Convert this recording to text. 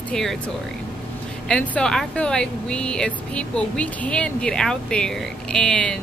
Territory. And so I feel like we as people, we can get out there and